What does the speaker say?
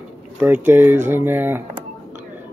Birthdays in there.